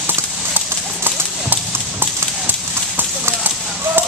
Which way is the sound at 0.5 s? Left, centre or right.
Right.